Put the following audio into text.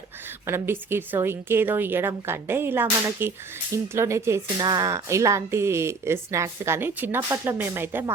మనం బిస్కెట్స్ ఇంకేదో ఇవ్వడం కంటే ఇలా మనకి ఇంట్లోనే చేసిన ఇలాంటి స్నాక్స్ కానీ చిన్నప్పట్లో మేమైతే.